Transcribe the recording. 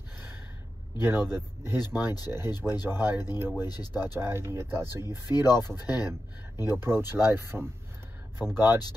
You know, his mindset, his ways are higher than your ways, his thoughts are higher than your thoughts. So you feed off of him and you approach life from God's